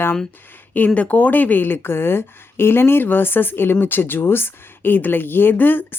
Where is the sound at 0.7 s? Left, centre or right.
Left.